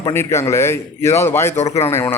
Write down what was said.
பண்ணியிருக்காங்களே, ஏதாவது வாயை திறக்கிறானே இவனா?